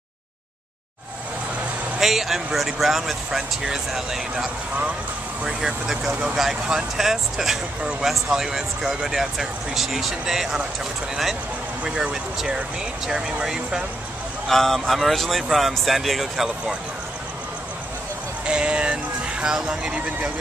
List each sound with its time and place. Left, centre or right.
2.0 s speech: centre
6.3 s speech: centre
11.8 s speech: centre
14.5 s speech: centre
18.4 s music: centre
19.4 s speech: centre